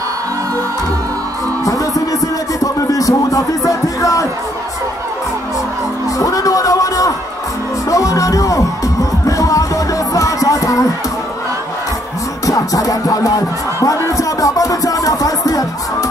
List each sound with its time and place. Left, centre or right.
1.6 s music: left
2.6 s speech: left
6.1 s music: left
12.4 s music: left
13.7 s speech: left